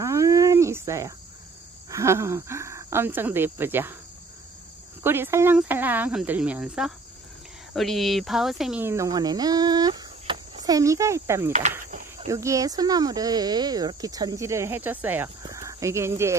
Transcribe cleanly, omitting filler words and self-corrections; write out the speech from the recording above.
많이 있어요. 엄청 예쁘죠? 꼬리 살랑살랑 흔들면서 우리 바우새미 농원에는 새미가 있답니다. 여기에 소나무를 이렇게 전지를 해줬어요. 이게 이제